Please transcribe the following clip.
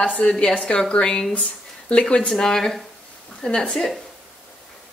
Acid, yes, go with greens. Liquids, no. And that's it.